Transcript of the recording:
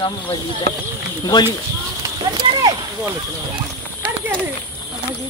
गोली।